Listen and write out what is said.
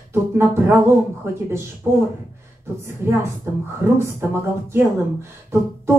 Тут напролом, хоть и без шпор, тут с хрястом, хрустом оголтелым, тут.